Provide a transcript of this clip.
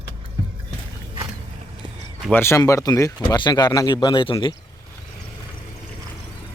వర్షం పడుతుంది, వర్షం కారణంగా ఇబ్బంది అవుతుంది.